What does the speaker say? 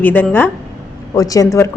విధంగా వచ్చేంత వరకు.